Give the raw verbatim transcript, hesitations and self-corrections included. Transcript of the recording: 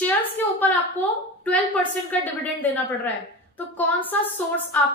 Shares के ऊपर आपको ट्वेल्व परसेंट का डिविडेंड देना पड़ रहा है, तो कौन सा सोर्स आप।